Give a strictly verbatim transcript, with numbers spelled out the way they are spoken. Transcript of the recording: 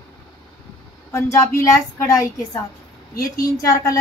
Punjabi less कढ़ाई के साथ। ये तीन चार कलर।